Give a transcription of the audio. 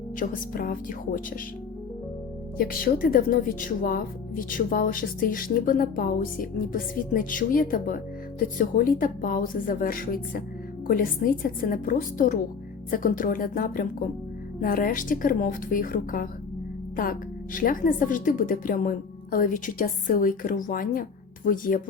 чого справді хочеш. Якщо ти давно відчував, відчувала, що стоїш ніби на паузі, ніби світ не чує тебе, то цього літа пауза завершується. Колісниця – це не просто рух, це контроль над напрямком. Нарешті кермо в твоїх руках. Так, шлях не завжди буде прямим, але відчуття сили і керування – твоє.